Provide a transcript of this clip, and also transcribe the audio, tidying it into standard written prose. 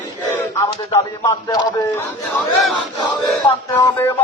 আমাদের দাবি মানতে হবে, মানতে হবে।